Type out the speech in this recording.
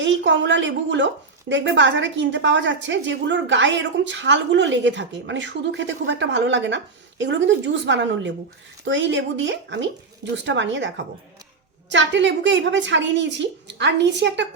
এই কমলা লেবুগুলো দেখবে বাজারে কিনতে পাওয়া যাচ্ছে, যেগুলোর গায়ে এরকম ছালগুলো লেগে থাকে, মানে শুধু খেতে খুব একটা ভালো লাগে না। এগুলো কিন্তু জুস বানানোর লেবু। তো এই লেবু দিয়ে আমি জুসটা বানিয়ে দেখাবো। চারটে লেবুকে এইভাবে ছাড়িয়ে নিয়েছি, আর নিয়েছি একটা।